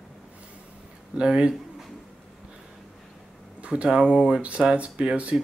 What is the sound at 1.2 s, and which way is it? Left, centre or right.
Speech, centre.